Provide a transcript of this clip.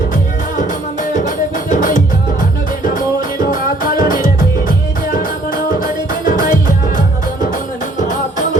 నీ జ్ఞానమే గడిపితిమయ్యా. అనుదినము నిన్ను ఆత్మలో నిలిపి నీ ధ్యానమును గడిపినమయ్యా. అనుదినమున నిన్ను ఆత్మలో.